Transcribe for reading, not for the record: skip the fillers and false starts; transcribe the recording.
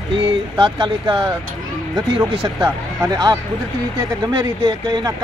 એ તાત્કાલિક નથી રોકી શકતા અને આ કુદરતી રીતે કે ગમે રીતે કે એના.